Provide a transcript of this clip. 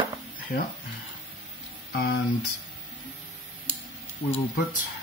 Here, and we will put